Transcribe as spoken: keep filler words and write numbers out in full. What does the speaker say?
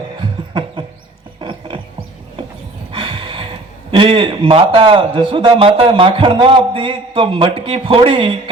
એ માતા જશોદા માતા માખણ ન આપતી તો મટકી ફોડી.